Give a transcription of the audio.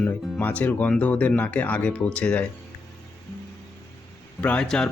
মাছের গন্ধ ওদের নাকে আগে পৌঁছে যায়। প্রায় 4।